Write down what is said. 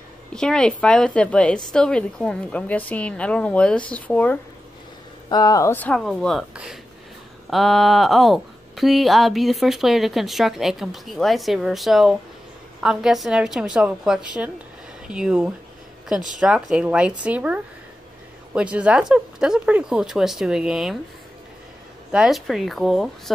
You can't really fight with it, but it's still really cool. I'm guessing, I don't know what this is for. Let's have a look. Oh, please be the first player to construct a complete lightsaber. So, I'm guessing every time you solve a question, you construct a lightsaber, which is, that's a pretty cool twist to a game. That is pretty cool. So.